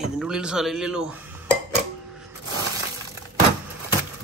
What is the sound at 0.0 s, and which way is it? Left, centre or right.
Speech, centre.